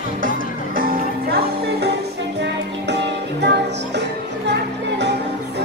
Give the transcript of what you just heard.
Tatlıdır şeker gibi ilaç tüm dertlere.